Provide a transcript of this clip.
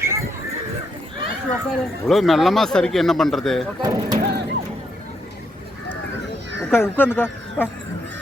இவ்வளோ மெல்லமாக சரிக்கு என்ன பண்ணுறது? உட்காந்துக்கோ. வா.